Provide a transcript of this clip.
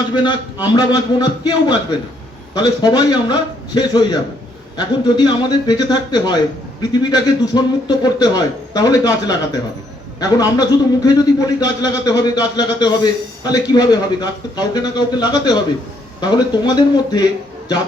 বাঁচবে না, আমরা বাঁচবো না, কেউ বাঁচবে না, তাহলে সবাই আমরা শেষ হয়ে যাব। এখন যদি আমাদের বেঁচে থাকতে হয়, পৃথিবীটাকে দূষণমুক্ত করতে হয়, তাহলে গাছ লাগাতে হবে। এখন আমরা শুধু মুখে যদি বলি গাছ লাগাতে হবে, গাছ লাগাতে হবে, তাহলে কিভাবে হবে? গাছ তো কাউকে না কাউকে লাগাতে হবে। তাহলে তোমাদের মধ্যে।